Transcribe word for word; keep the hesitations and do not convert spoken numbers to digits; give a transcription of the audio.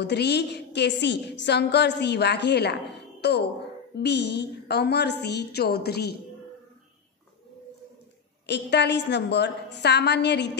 ચૌધરી કે સી શંકરસિંહ વાઘેલા? તો બી અમરસિંહ ચૌધરી. એકતાલીસ નંબર, સામાન્ય રીતે.